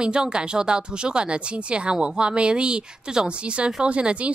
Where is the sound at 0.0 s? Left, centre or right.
Centre.